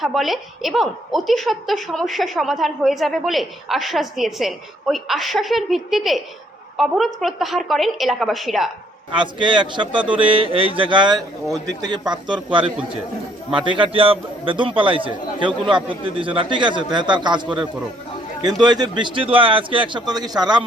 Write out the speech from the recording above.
বলে এবং অতি সত্বর সমস্যার সমাধান হয়ে যাবে বলে আশ্বাস দিয়েছেন। ওই আশ্বাসের ভিত্তিতে অবরোধ প্রত্যাহার করেন এলাকাবাসীরা। আজকে এক সপ্তাহ ধরে এই জায়গায় ওই দিক থেকে পাথর কোয়ারি খুলছে, মাটি কাটিয়া বেদম পালাইছে, কেউ কোনো আপত্তি দিছে না, ঠিক আছে, তাই তার কাজ করে করুক। কিন্তু এই যে বৃষ্টি দেওয়া আজকে এক সপ্তাহ থেকে সারা।